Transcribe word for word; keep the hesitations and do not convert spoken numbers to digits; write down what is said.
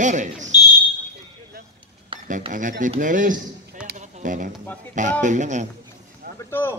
Flores. Pag-angat ni Flores. Parang tapol lang ah. Number two.